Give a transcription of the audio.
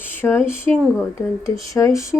সিংহ, দন্তের।